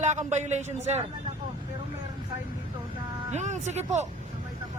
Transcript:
Wala kang violation, sir. Kumanan ako, pero meron sign dito na Sige po. sa may tapat.